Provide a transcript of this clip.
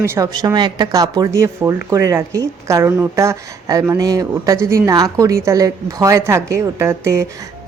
আমি সবসময় একটা কাপড় দিয়ে ফোল্ড করে রাখি, কারণ ওটা মানে ওটা যদি না করি তাহলে ভয় থাকে ওটাতে।